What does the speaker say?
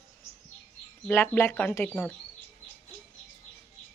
Black black ಕಾಣ್ತೈತೆ ನೋಡು.